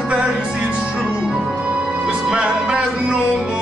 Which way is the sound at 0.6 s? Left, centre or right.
Right.